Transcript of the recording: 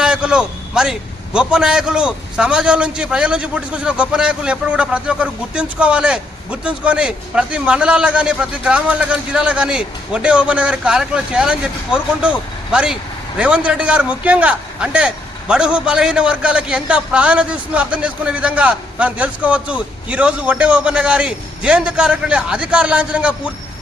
నాయకులు, మరి గొప్ప నాయకులు సమాజం నుంచి ప్రజల నుంచి పుట్టించుకొచ్చిన గొప్ప నాయకులు ఎప్పుడు కూడా ప్రతి ఒక్కరు గుర్తుంచుకోవాలి. గుర్తుంచుకొని ప్రతి మండలాల్లో కానీ, ప్రతి గ్రామాల్లో కానీ, జిల్లాలో కానీ వడ్డే ఓబన్న గారి కార్యక్రమం చేయాలని చెప్పి కోరుకుంటూ, మరి రేవంత్ రెడ్డి గారు ముఖ్యంగా అంటే బడుగు బలహీన వర్గాలకి ఎంత ప్రాధాన్యత ఇస్తుందో అర్థం చేసుకునే విధంగా మనం తెలుసుకోవచ్చు. ఈ రోజు వడ్డే ఓబన్న గారి జయంతి కార్యక్రమాన్ని అధికార లాంఛనంగా